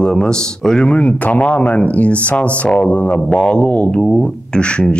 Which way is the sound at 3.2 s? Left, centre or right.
Centre.